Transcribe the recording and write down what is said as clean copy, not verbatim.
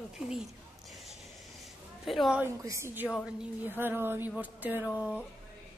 Più video. Però in questi giorni vi porterò.